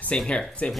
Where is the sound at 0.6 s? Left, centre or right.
Left.